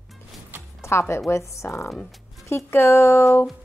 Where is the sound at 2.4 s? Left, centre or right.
Left.